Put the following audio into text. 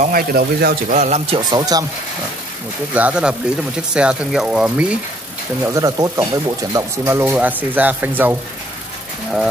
Ngay từ đầu video chỉ có là 5.600.000, một chiếc giá rất là hợp lý cho một chiếc xe thương hiệu Mỹ, thương hiệu rất là tốt, cộng với bộ chuyển động Shimano Aceza phanh dầu.